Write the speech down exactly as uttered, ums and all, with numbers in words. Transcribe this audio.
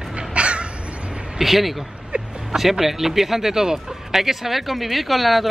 Higiénico. Siempre, limpieza ante todo. Hay que saber convivir con la naturaleza.